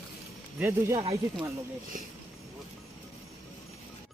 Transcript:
যে দুইটা খাইছি তোমার লগে।